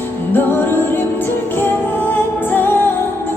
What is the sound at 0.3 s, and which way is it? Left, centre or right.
Music, left.